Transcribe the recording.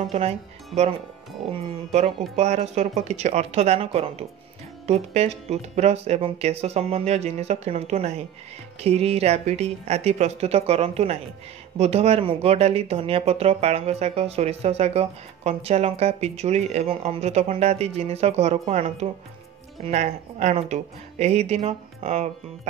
ନାହିଁ, ବରଂ ଉପହାର ସ୍ୱରୂପ କିଛି ଅର୍ଥ ଦାନ କରନ୍ତୁ। ଟୁଥପେଷ୍ଟ, ଟୁଥବ୍ରଶ୍ ଏବଂ କେଶ ସମ୍ବନ୍ଧୀୟ ଜିନିଷ କିଣନ୍ତୁ ନାହିଁ। କ୍ଷୀରି, ରାବିଡ଼ି ଆଦି ପ୍ରସ୍ତୁତ କରନ୍ତୁ ନାହିଁ। ବୁଧବାର ମୁଗ ଡାଲି, ଧନିଆ ପତ୍ର, ପାଳଙ୍ଗ ଶାଗ, ସୋରିଷ ଶାଗ, କଞ୍ଚା ଲଙ୍କା, ପିଜୁଳି ଏବଂ ଅମୃତଭଣ୍ଡା ଆଦି ଜିନିଷ ଘରକୁ ଆଣନ୍ତୁ। ଏହି ଦିନ।